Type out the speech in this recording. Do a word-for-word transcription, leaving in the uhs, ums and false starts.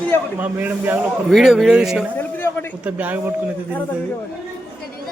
మా మేడం బ్యాగ్లో video video తీసిన. కొత్త బ్యాగ్ పట్టుకుని అయితే తిరుగుతుంది.